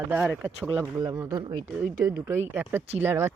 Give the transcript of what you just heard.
আর একটা ছোকলা ফোকলার মতন, ওইটা দুটোই একটা চিলার।